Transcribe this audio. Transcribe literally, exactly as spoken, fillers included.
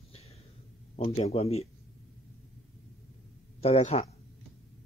我们点关闭，大家看。